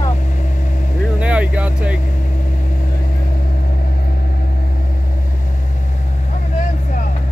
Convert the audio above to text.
Here now, you gotta take it.